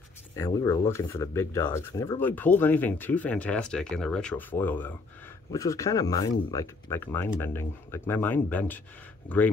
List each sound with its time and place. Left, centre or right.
0.4 s speech: centre